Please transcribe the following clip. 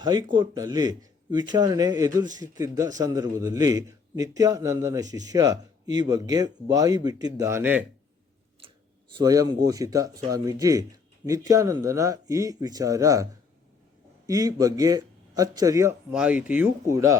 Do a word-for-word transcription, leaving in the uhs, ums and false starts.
ಹೈಕೋರ್ಟ್ನಲ್ಲಿ ವಿಚಾರಣೆ ಎದುರಿಸುತ್ತಿದ್ದ ಸಂದರ್ಭದಲ್ಲಿ ನಿತ್ಯಾನಂದನ ಶಿಷ್ಯ ಈ ಬಗ್ಗೆ ಬಾಯಿ ಬಿಟ್ಟಿದ್ದಾನೆ. ಸ್ವಯಂ ಘೋಷಿತ ಸ್ವಾಮೀಜಿ ನಿತ್ಯಾನಂದನ ಈ ವಿಚಾರ ಈ ಬಗ್ಗೆ ಅಚ್ಚರಿಯ ಮಾಹಿತಿಯೂ ಕೂಡ.